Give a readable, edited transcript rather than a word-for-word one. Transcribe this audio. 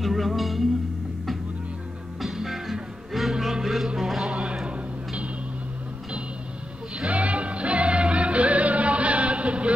The run. Woke up this morning.